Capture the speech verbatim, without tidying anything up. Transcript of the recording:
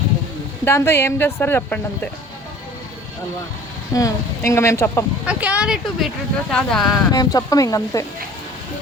దాంతో ఏం చేస్తారో చెప్పండి అంతే. ఉమ్, ఇంకా మేము చెప్పం. క్యారెట్ బీట్రూట్ కాదా? మేము చెప్పం ఇంకంతే.